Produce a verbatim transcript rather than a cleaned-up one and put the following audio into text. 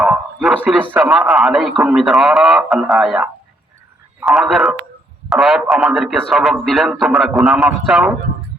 ইউরসিলিস সামাআ আলাইকুম মিদরারা আল আয়া। আমাদের রব আমাদেরকে সবক দিলেন, তোমরা গুনাহ মাফ চাও।